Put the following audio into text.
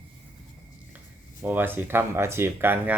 บ่ว่าสิทำอาชีพการงาน